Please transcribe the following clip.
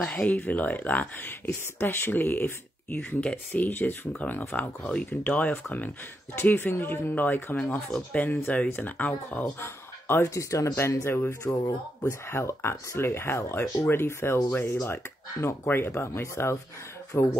Behaviour like that, especially if you can get seizures from coming off alcohol. You can die off coming. The two things you can die coming off are benzos and alcohol. I've just done a benzo withdrawal, was hell, absolute hell. I already feel really like not great about myself for a